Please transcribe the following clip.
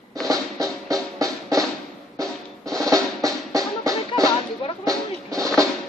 Fanno come i cavalli, guarda come vanno i piedi.